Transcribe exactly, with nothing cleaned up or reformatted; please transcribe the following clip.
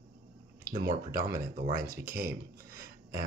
the more predominant the lines became.